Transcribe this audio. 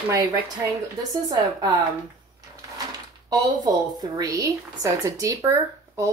My rectangle, this is a oval 3, so it's a deeper